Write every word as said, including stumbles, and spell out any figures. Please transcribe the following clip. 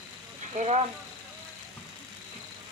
Heran.